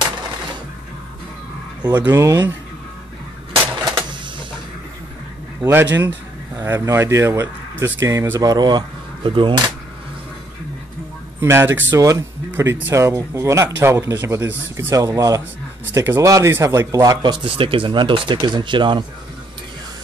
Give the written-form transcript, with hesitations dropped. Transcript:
Lagoon. Legend. I have no idea what this game is about or Lagoon. Magic Sword. Pretty terrible. Well, not terrible condition, but this, you can tell there's a lot of stickers. A lot of these have like Blockbuster stickers and rental stickers and shit on them.